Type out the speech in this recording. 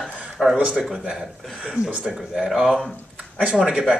All right, we'll stick with that. We'll stick with that. I just want to get back.